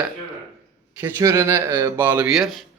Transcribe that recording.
Keçiören'e bağlı bir yer.